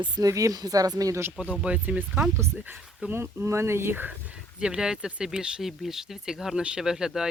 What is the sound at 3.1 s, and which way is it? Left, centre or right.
Speech, right.